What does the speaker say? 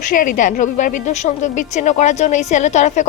হুঁশিয়ারি দেন। রবিবার বিদ্যুৎ সংযোগ বিচ্ছিন্ন করার জন্য ইসিএলের তরফে।